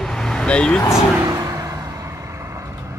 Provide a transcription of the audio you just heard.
La i8.